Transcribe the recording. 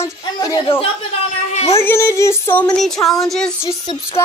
And we're gonna dump it on our head. We're gonna do so many challenges. Just subscribe.